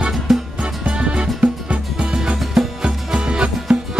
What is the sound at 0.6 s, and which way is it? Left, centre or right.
Music, right.